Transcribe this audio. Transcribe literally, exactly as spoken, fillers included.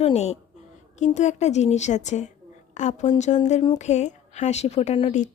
নেই, কিন্তু একটা জিনিস আছে, আপনজনদের মুখে হাসি ফোটানোর ইচ্ছে।